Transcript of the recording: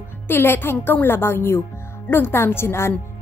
Tỷ lệ thành công là bao nhiêu? Đường Tam trấn an.